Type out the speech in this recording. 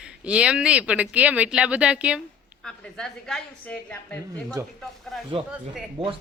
એમ નહીં, પણ કેમ એટલા બધા કેમ? આપણે ઝાઝી ગાયું છે એટલે આપણે ભેગોથી ટોપ કરાવી તો જ જો જો તે. બોસ.